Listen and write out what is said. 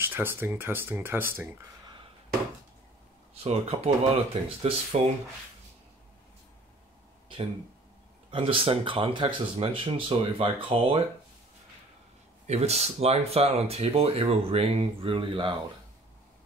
Testing, testing, testing. So a couple of other things. This phone can understand context as mentioned, so if I call it, if it's lying flat on the table, it will ring really loud.